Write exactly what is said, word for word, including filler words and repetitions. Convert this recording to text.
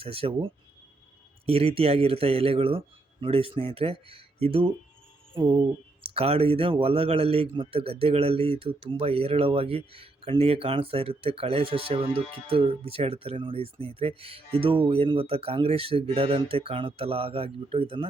ಸಸ್ಯವು ಈ ರೀತಿಯಾಗಿರುತ್ತೆ ಎಲೆಗಳು ನೋಡಿ ಸ್ನೇಹಿತರೆ. ಇದು ಕಾಡು ಇದೆ, ಹೊಲಗಳಲ್ಲಿ ಮತ್ತು ಗದ್ದೆಗಳಲ್ಲಿ ಇದು ತುಂಬ ಹೇರಳವಾಗಿ ಕಣ್ಣಿಗೆ ಕಾಣಿಸ್ತಾ ಇರುತ್ತೆ. ಕಳೆ ಸಸ್ಯವೆಂದು ಕಿತ್ತು ಬಿಸಾಡ್ತಾರೆ ನೋಡಿ ಸ್ನೇಹಿತರೆ. ಇದು ಏನು ಗೊತ್ತಾ, ಕಾಂಗ್ರೆಸ್ ಗಿಡದಂತೆ ಕಾಣುತ್ತಲ್ಲ, ಹಾಗಾಗಿಬಿಟ್ಟು ಇದನ್ನು.